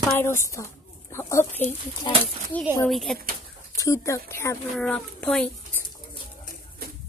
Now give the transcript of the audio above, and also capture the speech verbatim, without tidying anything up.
Final stop. I'll update you guys when we get to the camera point.